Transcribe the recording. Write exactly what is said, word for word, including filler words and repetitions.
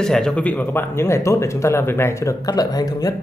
Chia sẻ cho quý vị và các bạn những ngày tốt để chúng ta làm việc này cho được cát lợi và hanh thông nhất.